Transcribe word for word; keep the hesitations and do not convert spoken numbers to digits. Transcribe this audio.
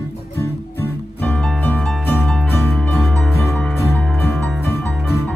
(no speech)